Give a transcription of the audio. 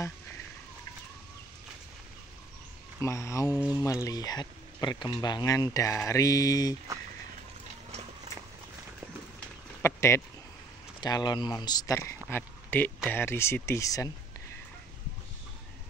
Mau melihat perkembangan dari pedet calon monster adik dari Citizen.